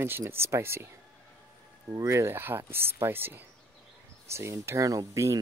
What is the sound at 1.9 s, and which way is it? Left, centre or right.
Speech, right.